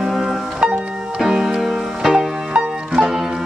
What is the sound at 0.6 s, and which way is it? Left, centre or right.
Music, centre.